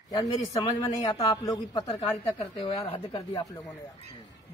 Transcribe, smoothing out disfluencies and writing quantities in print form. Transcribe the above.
यार मेरी समझ में नहीं आता, आप लोग भी पत्रकारिता करते हो यार, हद कर दी आप लोगों ने यार।